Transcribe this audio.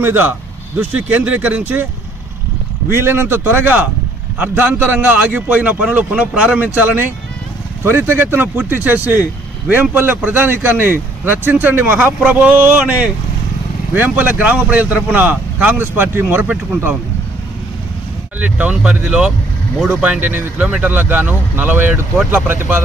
మీద దృష్టి కేంద్రీకరించి వీలైనంత త్వరగా అర్ధాంతరంగా ఆగిపోయిన పనులు పునఃప్రారంభించాలని, త్వరితగతిన పూర్తి చేసి వేంపల్లె ప్రజానీకాన్ని రక్షించండి మహాప్రభో అని వేంపల్లె గ్రామ ప్రజల తరపున కాంగ్రెస్ పార్టీ మొరపెట్టుకుంటా ఉంది. టౌన్ పరిధిలో 3.8 కిలోమీటర్లకు గాను 47 కోట్ల ప్రతిపాదన.